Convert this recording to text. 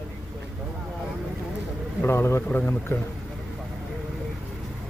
ഇവിടെ ആളുകളൊക്കെ ഇവിടെ അങ്ങനെ നിൽക്കുകയാണ്.